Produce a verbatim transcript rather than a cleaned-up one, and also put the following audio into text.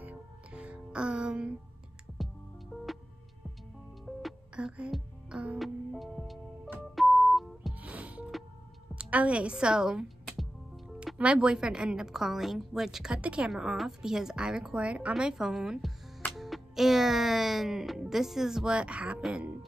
Um, okay, um, okay, so my boyfriend ended up calling, which cut the camera off because I record on my phone, and this is what happened.